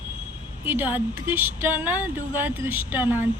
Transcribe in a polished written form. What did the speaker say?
ಇದು ಅದೃಷ್ಟನ ದುರದೃಷ್ಟನ ಅಂತ.